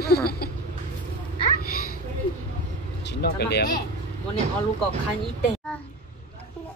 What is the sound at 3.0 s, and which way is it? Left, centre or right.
Speech, left.